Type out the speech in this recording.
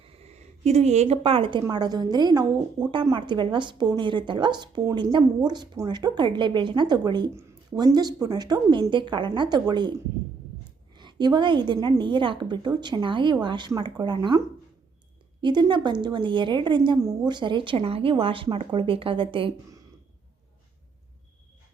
ಇದು ಹೇಗಪ್ಪ ಅಳತೆ ಮಾಡೋದು ಅಂದರೆ, ನಾವು ಊಟ ಮಾಡ್ತೀವಲ್ವ, ಸ್ಪೂನ್ ಇರುತ್ತಲ್ವ, ಸ್ಪೂನಿಂದ 3 ಸ್ಪೂನಷ್ಟು ಕಡಲೆಬೇಳೆನ ತಗೊಳ್ಳಿ, 1 ಸ್ಪೂನಷ್ಟು ಮೆಂತ್ಯಕಾಳನ್ನು ತಗೊಳ್ಳಿ. ಇವಾಗ ಇದನ್ನು ನೀರು ಹಾಕಿಬಿಟ್ಟು ಚೆನ್ನಾಗಿ ವಾಶ್ ಮಾಡ್ಕೊಳ್ಳೋಣ. ಇದನ್ನು ಬಂದು ಒಂದು 2ರಿಂದ 3 ಸರಿ ಚೆನ್ನಾಗಿ ವಾಶ್ ಮಾಡ್ಕೊಳ್ಬೇಕಾಗತ್ತೆ.